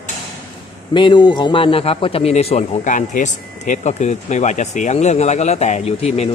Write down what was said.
เมนูของมันนะครับก็จะมีในส่วนของการ test test ก็คือไม่ว่าจะเสียงเรื่องอะไรก็แล้วแต่อยู่ที่เมนู